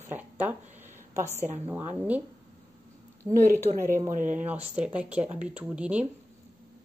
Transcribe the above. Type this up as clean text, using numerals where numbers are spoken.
Fretta, passeranno anni, noi ritorneremo nelle nostre vecchie abitudini.